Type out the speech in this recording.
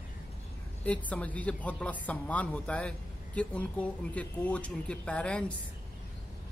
एक समझ लीजिए बहुत बड़ा सम्मान होता है कि उनको उनके कोच, उनके पेरेंट्स।